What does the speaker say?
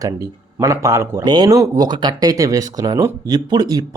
మన పాలకూర. నేను ఒక కట్ట అయితే వేసుకున్నాను. ఇప్పుడు ఈ